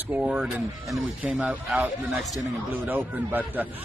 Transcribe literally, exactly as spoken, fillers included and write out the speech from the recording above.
Scored, and, and then we came out, out the next inning and blew it open. But uh,